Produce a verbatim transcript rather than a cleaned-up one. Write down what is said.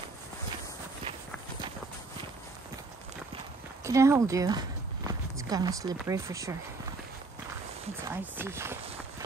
Can I hold you? It's kind of slippery for sure. It's icy.